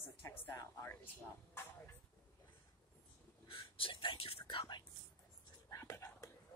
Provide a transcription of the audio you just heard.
Of textile art as well. Say thank you for coming. Wrap it up.